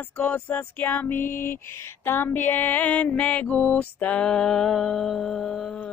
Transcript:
Cosas que a mí también me gustan.